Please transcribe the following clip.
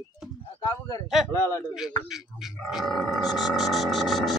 काबू करे। हला, हला, डर।